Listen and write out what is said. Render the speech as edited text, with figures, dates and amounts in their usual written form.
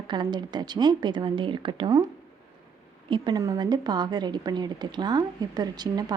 கலந்து எடுத்தாச்சுங்க. இப்போ இது வந்து இருக்கட்டும். இப்போ நம்ம வந்து பாகை ரெடி பண்ணி எடுத்துக்கலாம். இப்போ ஒரு சின்ன